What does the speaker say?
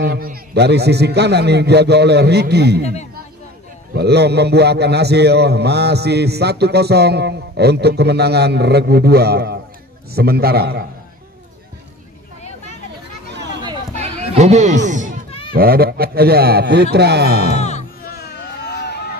Dari sisi kanan yang dijaga oleh Ricky. Belum membuahkan hasil, masih 1-0 untuk kemenangan Regu 2 sementara. Lubis pada saja Putra.